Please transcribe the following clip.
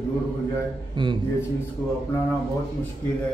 दूर हो जाए। ये चीज़ को अपनाना बहुत मुश्किल है।